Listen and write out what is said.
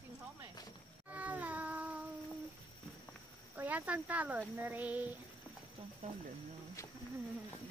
Hello，我要撞大轮了嘞！撞到人了。